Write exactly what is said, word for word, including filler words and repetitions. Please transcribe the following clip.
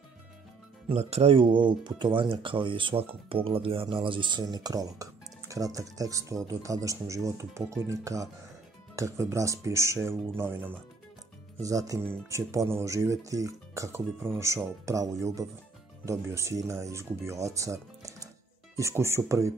Na kraju ovog putovanja, kao i svakog poglavlja, nalazi se nekrolog, kratak tekst o dotadašnjem životu pokojnika kakve Bras piše u novinama. Zatim će ponovo živeti kako bi pronašao pravu ljubav, dobio sina, izgubio oca, iskusio prvi